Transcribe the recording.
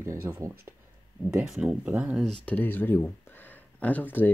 You guys have watched Death Note, but that is today's video. As of today.